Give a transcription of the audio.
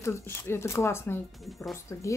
Это классный просто гель.